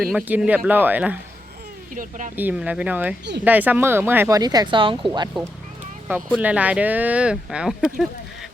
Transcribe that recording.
ขึ้นมากินเรียบร้อยละ อิ่มแล้วพี่น้องเอ้ย ได้ซัมเมอร์เมื่อให้พอดีแท็กซองขวดผู้ ขอบคุณหลายๆเด้อ เอา